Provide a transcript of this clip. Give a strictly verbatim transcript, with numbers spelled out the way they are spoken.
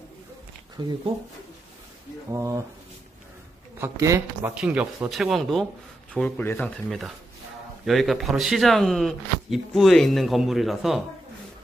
크기고 어, 밖에 막힌 게 없어 채광도 좋을 걸 예상됩니다. 여기가 바로 시장 입구에 있는 건물이라서.